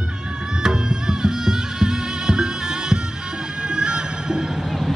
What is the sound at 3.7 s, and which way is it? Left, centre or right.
Music, right.